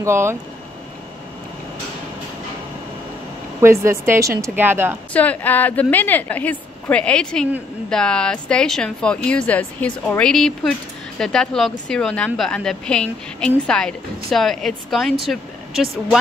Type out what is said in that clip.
With the station together. So the minute he's creating the station for users, he's already put the Datalog serial number and the pin inside. So it's going to just